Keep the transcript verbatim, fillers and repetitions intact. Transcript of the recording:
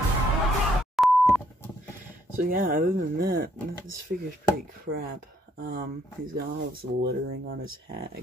So yeah, other than that, this figure's pretty crap. Um, he's got all this lettering on his hat.